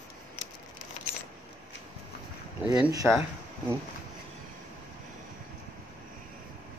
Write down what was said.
Ayan siya.